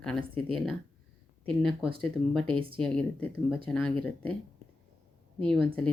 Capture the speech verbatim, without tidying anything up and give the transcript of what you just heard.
ಕಾಣಿಸ್ತಿದೆಯಲ್ಲ, ತಿನ್ನೋಕ್ಕೂ ಅಷ್ಟೇ ತುಂಬ ಟೇಸ್ಟಿಯಾಗಿರುತ್ತೆ, ತುಂಬ ಚೆನ್ನಾಗಿರುತ್ತೆ. ನೀವು ಒಂದ್ಸಲ.